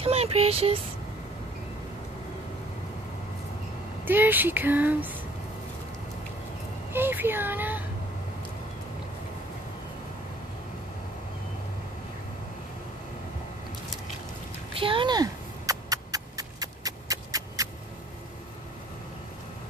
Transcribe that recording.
Come on, Precious. There she comes. Hey, Fiona. Fiona.